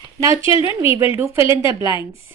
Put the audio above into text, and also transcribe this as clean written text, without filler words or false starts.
Now children, we will do fill in the blanks.